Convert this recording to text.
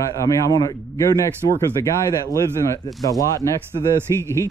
I mean, I want to go next door because the guy that lives in the lot next to this, he